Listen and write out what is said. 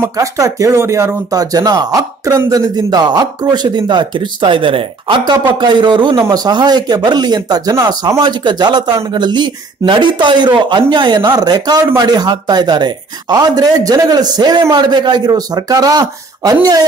ಕಷ್ಟ ಕೇಳೋರು ಯಾರು ಅಂತ ಜನ ಆಕ್ರಂದನದಿಂದ ಆಕ್ರೋಶದಿಂದ ಕಿರುಚ್ತಾ ಇದ್ದಾರೆ. ಅಕ್ಕಪಕ್ಕ ಇರೋರು ನಮ್ಮ ಸಹಾಯಕ್ಕೆ ಬರಲಿ ಅಂತ ಜನ ಸಾಮಾಜಿಕ ಜಾಲತಾಣಗಳಲ್ಲಿ ನಡೀತಾ ಇರೋ ಅನ್ಯಾಯನ ರೆಕಾರ್ಡ್ ಮಾಡಿ ಹಾಕ್ತಾ ಇದ್ದಾರೆ. ಆದ್ರೆ ಜನಗಳ ಸೇವೆ ಮಾಡಬೇಕಾಗಿರೋ ಸರ್ಕಾರ ಅನ್ಯಾಯ.